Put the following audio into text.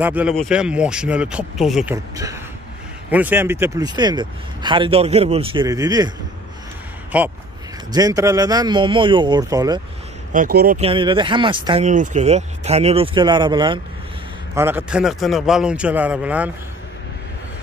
Dabdala bo'lsa ham mashinalar top toza turibdi. Bunisi ham bitta plyusda endi xaridorgir bo'lish kerak deydi. Xo'p, Gentralardan muammo yo'q, o'rtoqlar. Ko'rayotganinglardek hammasi тонировка da, тонировка lari bilan, anaqa tiniq tiniq balonchalari bilan.